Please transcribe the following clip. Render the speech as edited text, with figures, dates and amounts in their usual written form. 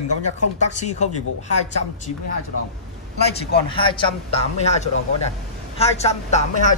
Các bác nhá, không taxi không dịch vụ, 292 triệu đồng. Nay chỉ còn 282 triệu đồng các bác này. 282.